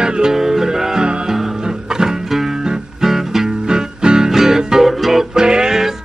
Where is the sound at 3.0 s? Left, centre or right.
Centre.